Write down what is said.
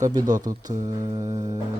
Біда тут.